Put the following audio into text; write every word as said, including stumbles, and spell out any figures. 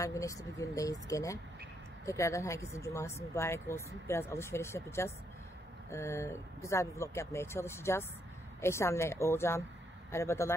Güneşli bir gündeyiz gene. Tekrardan herkesin cuması mübarek olsun. Biraz alışveriş yapacağız. Ee, güzel bir vlog yapmaya çalışacağız. Eyşan ve Oğulcan arabadalar.